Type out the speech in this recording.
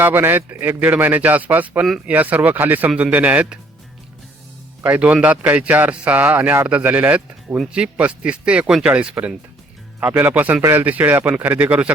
गाभण आहेत 1-1.5 महिन्याच्या आसपास, पण या सर्व खाली समजून देणे आहेत. काही दोन दात, काही चार, सहा आणि 8 दात झालेले आहेत. उंची 35 ते 39 पर्यंत. आपल्याला पसंत पडेल ती शेळी आपण खरेदी करू शकता.